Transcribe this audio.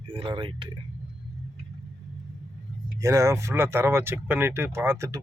இதில் ரைட்டு. ஏன்னா ஃபுல்லாக தரவாக செக் பண்ணிவிட்டு பார்த்துட்டு.